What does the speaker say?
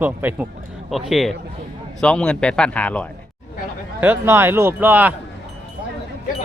ไปหมดโอเค28,500เถิกน้อยรูปรอ